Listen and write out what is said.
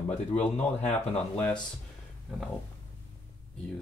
But it will not happen unless, and I'll use